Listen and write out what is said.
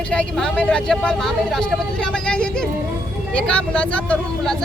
आहे की महामहिम राज्यपाल, महामहिम राष्ट्रपती तरी आम्हाला न्याय देतील. एका मुलाचा, तरुण मुलाचा.